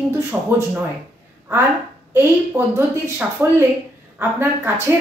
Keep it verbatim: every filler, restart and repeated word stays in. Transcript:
কিন্তু সহজ নয়। আর এই পদ্ধতির সাফল্যে আপনার কাছের।